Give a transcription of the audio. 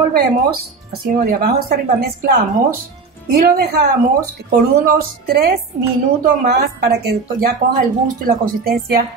Volvemos, así de abajo hacia arriba mezclamos y lo dejamos por unos 3 minutos más para que ya coja el gusto y la consistencia.